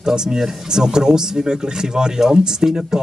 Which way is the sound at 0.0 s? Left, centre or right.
Right.